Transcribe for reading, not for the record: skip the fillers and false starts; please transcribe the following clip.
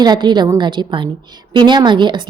रात्री लवंगाचे पाणी पिण्यामागे असलेले.